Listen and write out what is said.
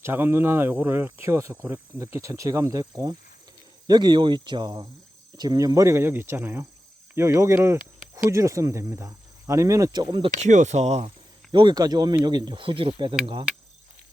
작은 눈 하나 요거를 키워서 고래 늦게 천천히 가면 됐고, 여기 요 있죠. 지금 요 머리가 여기 있잖아요. 여기를 후지로 쓰면 됩니다. 아니면은 조금 더 키워서 여기까지 오면 여기 이제 후지로 빼든가.